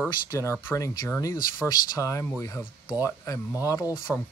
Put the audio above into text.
First in our printing journey, this first time we have bought a model from